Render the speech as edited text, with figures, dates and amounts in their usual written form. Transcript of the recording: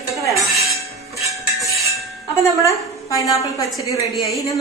വേണം. അപ്പൊ നമ്മുടെ പൈനാപ്പിൾ പച്ചടി റെഡിയായി. ഇനി.